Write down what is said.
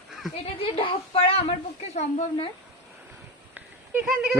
এটা দিয়ে ঢাপ পাড়া আমার পক্ষে সম্ভব নয়। এখান থেকে।